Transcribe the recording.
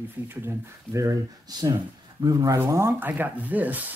Featured in very soon. Moving right along, I got this.